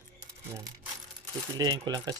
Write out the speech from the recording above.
Yan. Pipiliin ko lang kasi.